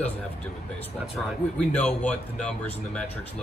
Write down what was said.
Doesn't have to do with baseball talent. That's right. We know what the numbers and the metrics look.